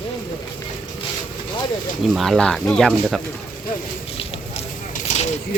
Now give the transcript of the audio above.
มีหมาล่ามียำด้วยครับ